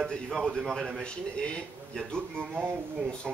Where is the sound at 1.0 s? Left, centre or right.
Centre.